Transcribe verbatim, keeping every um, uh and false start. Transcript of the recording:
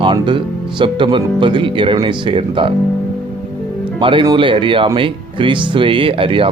ஆண்டு செப்டம்பர் முப்பதில் இறைவனை சேர்ந்தார். மறைநூலை அறியாமை கிறிஸ்துவையே அறியாமை.